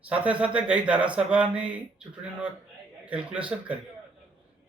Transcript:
સાથે સાથે ગઈ ધારાસભાની ચૂંટણીનું એક કેલ્ક્યુલેશન કરીએ.